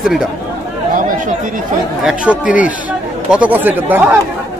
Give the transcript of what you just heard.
এটা 130। কত কত এটার দাম?